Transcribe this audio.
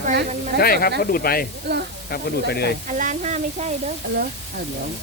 ใช่ครับเขาดูดไป ครับเขาดูดไปเลย อันล้านห้าไม่ใช่เด้อ เหรอเดี๋ยว